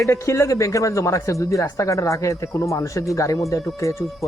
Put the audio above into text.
এটা কি লাগে ব্যাংকের মধ্যে জমা রাখছে? যদি রাস্তাঘাটে রাখে তে কোনো মানুষের যদি গাড়ির মধ্যে একটু ক্রেচ।